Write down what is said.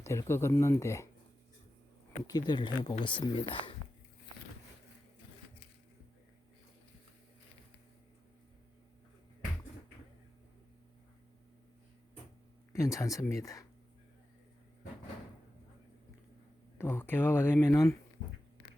될 것 같는데 기대를 해 보겠습니다. 괜찮습니다. 또 개화가 되면은.